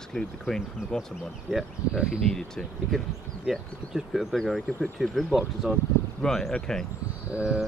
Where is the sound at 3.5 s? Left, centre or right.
Centre.